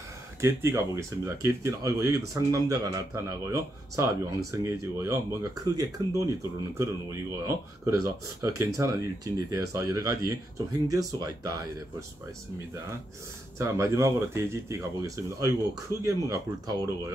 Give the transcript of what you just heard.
개띠 가보겠습니다. 개띠는 아이고 여기도 상남자가 나타나고요. 사업이 왕성해지고요. 뭔가 크게 큰 돈이 들어오는 그런 운이고요. 그래서 괜찮은 일진이 돼서 여러 가지 좀 횡재수가 있다 이래 볼 수가 있습니다. 자, 마지막으로 돼지띠 가보겠습니다. 아이고 크게 뭔가 불타오르고요.